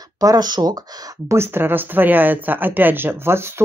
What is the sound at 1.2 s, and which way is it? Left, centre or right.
Speech, right.